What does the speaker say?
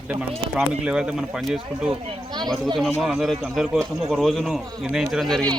అంటే మనం శ్రామికులు ఎవరైతే మనం పని చేసుకుంటూ బతుకుతున్నామో అందరి కోసం ఒక రోజును నిర్ణయించడం జరిగింది.